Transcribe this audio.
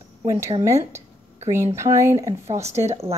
Winter Mint, Green Pine, and Frosted